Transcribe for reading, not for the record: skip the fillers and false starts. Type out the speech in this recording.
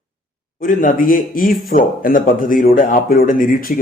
ഒരു നദിയെ E flow എന്ന പദ്ധതിയിലൂടെ ആപ്പിലൂടെ നിരീക്ഷിക്കുന്ന.